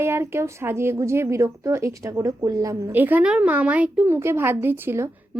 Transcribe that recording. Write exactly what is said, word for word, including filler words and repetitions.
আর কেউ সাজিয়ে গুজিয়ে বিরক্ত এক্সট্রা করে করলাম না। এখানে ওর মামা একটু মুখে ভাত দিচ্ছিল।